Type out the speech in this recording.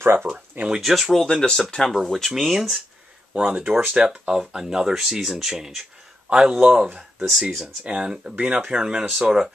Prepper, and we just rolled into September, which means we're on the doorstep of another season change. I love the seasons, and being up here in Minnesota,